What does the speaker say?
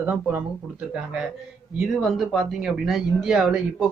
தான் இப்போ நமக்கு கொடுத்துருக்காங்க. இது வந்து பார்த்தீங்க அப்படின்னா இந்தியாவில் இப்போ.